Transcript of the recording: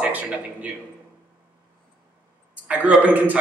Are nothing new. I grew up in Kentucky.